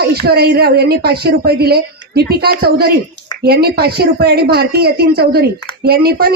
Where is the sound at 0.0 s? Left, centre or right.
Right.